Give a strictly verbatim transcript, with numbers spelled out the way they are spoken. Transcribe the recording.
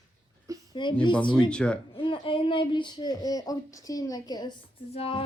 Nie banujcie. Na, najbliższy y, odcinek jest za.